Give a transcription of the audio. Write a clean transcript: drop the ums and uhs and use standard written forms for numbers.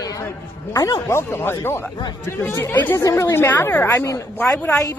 I don't. Welcome. How's it going? It doesn't really matter. I mean, why would I even?